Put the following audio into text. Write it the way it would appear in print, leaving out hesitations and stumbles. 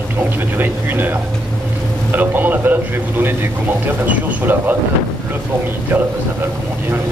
Toulon qui va durer une heure. Alors pendant la balade, je vais vous donner des commentaires bien sûr sur la rade, le port militaire, la base navale comme on dit, hein,